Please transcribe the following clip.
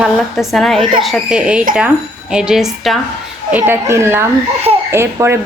ভালো লাগতেছে না। এটার সাথে এই ড্রেসটা এটা কিনলাম। এরপরে।